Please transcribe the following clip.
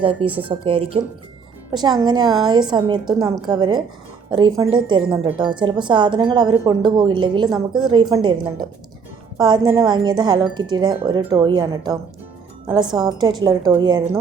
പീസസൊക്കെ ആയിരിക്കും. പക്ഷേ അങ്ങനെ ആയ സമയത്തും നമുക്കവർ റീഫണ്ട് തരുന്നുണ്ട് കേട്ടോ. ചിലപ്പോൾ സാധനങ്ങൾ അവർ കൊണ്ടുപോകില്ലെങ്കിൽ നമുക്ക് റീഫണ്ട് തരുന്നുണ്ട്. അപ്പോൾ ആദ്യം തന്നെ വാങ്ങിയത് ഹലോ കിറ്റിയുടെ ഒരു ടോയ് ആണ് കേട്ടോ. നല്ല സോഫ്റ്റ് ആയിട്ടുള്ളൊരു ടോയ് ആയിരുന്നു.